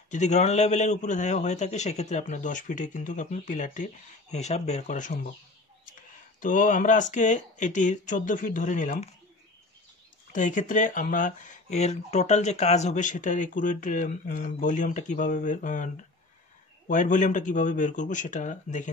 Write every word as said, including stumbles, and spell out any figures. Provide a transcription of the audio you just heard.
যদি গ্রাউন্ড লেভেলের উপরে হয়ে থাকে সেক্ষেত্রে আপনার দশ ফিটে কিন্তু আপনার পিলারটির হিসাব বের করা সম্ভব। তো আমরা আজকে এটি চোদ্দো ফিট ধরে নিলাম। তো এক্ষেত্রে আমরা এর টোটাল যে কাজ হবে সেটার একুরেট ভলিউমটা কীভাবে বের, ওয়াইড ভলিউমটা কীভাবে বের করব সেটা দেখে।